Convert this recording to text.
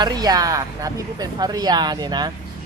ริยานะพี่ผู้เป็นภริยาเนี่ยนะ